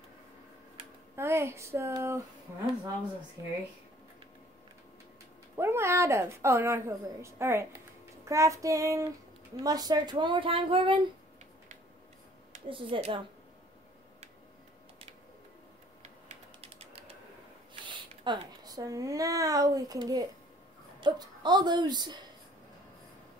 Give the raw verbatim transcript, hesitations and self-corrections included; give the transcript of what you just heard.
Okay, so... Well, that was also scary. What am I out of? Oh, narco berries. Alright. So crafting. Must search one more time, Corbin. This is it, though. Okay, so now we can get, oops, all those.